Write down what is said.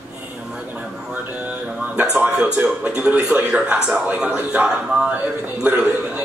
Damn, am I gonna have a heart attack? That's how I feel too. Like you literally feel like you're gonna pass out, like die. My mind, everything. Literally.